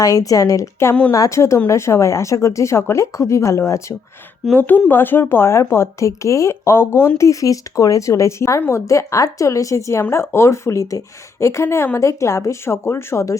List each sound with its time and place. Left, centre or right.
0.0 s a woman's voice: left
4.5 s speech: left
7.2 s speech: left